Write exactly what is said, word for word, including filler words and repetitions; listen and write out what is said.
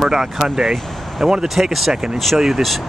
Murdoch Hyundai. I wanted to take a second and show you this.